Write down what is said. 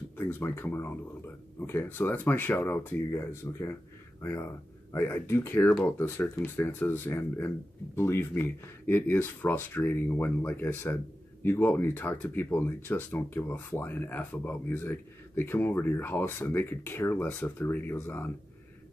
Things might come around a little bit. Okay, so that's my shout out to you guys. Okay, I do care about the circumstances, and believe me, it is frustrating when, like I said, you go out and you talk to people and they just don't give a flying F about music. They come over to your house and they could care less if the radio's on.